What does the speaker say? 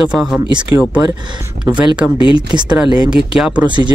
दफ़ा हम इसके ऊपर welcome deal किस तरह लेंगे, क्या प्रोसीजर।